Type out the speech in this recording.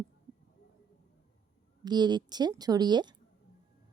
দিয়ে দিচ্ছে ছড়িয়ে।